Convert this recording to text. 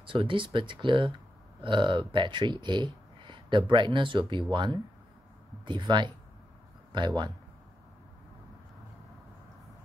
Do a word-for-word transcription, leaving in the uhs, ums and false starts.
So this particular uh, battery A, the brightness will be one divide by one.